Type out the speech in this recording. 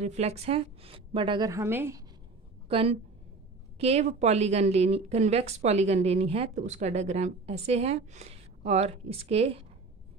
Reflex है। But अगर हमें कनकेव पॉलीगन लेनी, कन्वेक्स पॉलीगन लेनी है तो उसका डायग्राम ऐसे है और इसके।